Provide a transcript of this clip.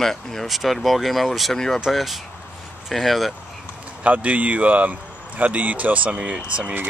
That, you know, start the ball game out with a 70-yard pass. Can't have that. How do you tell some of your